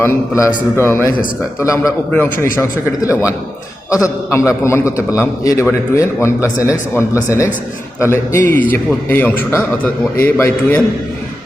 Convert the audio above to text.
One plus root one minus square। তাহলে আমরা উপরের অংশ, নিচের অংশ কেটে দিলে ওয়ান। অর্থাৎ আমরা প্রমাণ করতে পারলাম a divided two n one plus n x one plus n x। তাহলে এই যে এই অংশটা, অর্থাৎ এ by two N.